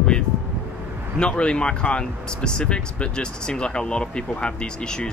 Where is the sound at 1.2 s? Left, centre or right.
Left.